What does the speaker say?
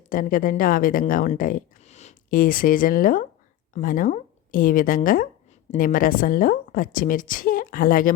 చెప్తాను కదండి, ఆ విధంగా ఉంటాయి. ఈ సీజన్లో మనం ఈ విధంగా నిమ్మరసంలో పచ్చిమిర్చి అలాగే.